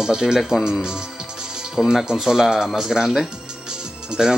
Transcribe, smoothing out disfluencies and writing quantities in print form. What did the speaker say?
Compatible con una consola más grande.